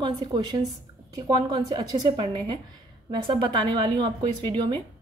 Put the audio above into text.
कौन से क्वेश्चंस कौन कौन से अच्छे से पढ़ने हैं, मैं सब बताने वाली हूँ आपको इस वीडियो में।